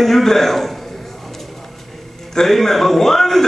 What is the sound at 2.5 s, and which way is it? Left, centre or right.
Speech, centre.